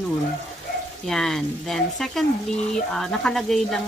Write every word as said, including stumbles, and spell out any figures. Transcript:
Yan. Then, secondly, uh, nakalagay lang.